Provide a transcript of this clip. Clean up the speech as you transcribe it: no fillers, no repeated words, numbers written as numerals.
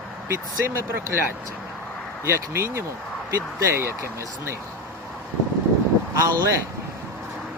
Під цими прокляттями, як мінімум, під деякими з них. Але.